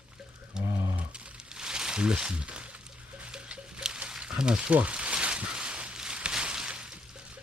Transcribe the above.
아, 올렸습니다. 하나 수확.